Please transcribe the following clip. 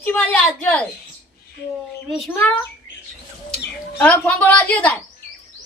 મારી આજે. વેશ મારો. હવે ફોન કરવા દો તાર.